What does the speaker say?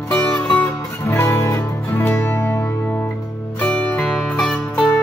(no speech)